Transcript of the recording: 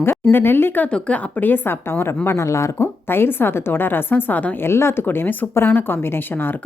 இந்த நெல்லிக்காய் தொக்கு அப்படியே சாப்பிட்டாவும் ரொம்ப நல்லாயிருக்கும். தயிர் சாதத்தோட ரசம் சாதம் எல்லாத்துக்கூடயுமே சூப்பரான காம்பினேஷனாக இருக்கும்.